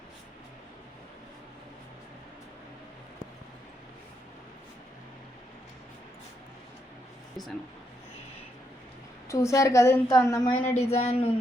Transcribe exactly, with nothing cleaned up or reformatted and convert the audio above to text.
చూసారు కదా, ఎంత అందమైన డిజైన్.